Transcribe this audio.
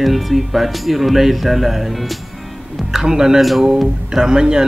But i-role ayidlalayo iqhamuka nalowo dramanyana.